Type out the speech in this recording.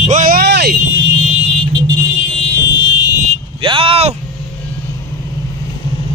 เฮ้ยเฮ้ย เดี๋ยว